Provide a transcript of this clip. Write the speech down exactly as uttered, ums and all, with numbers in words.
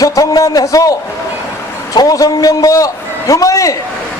교통난 해소, 조성명과 유만희.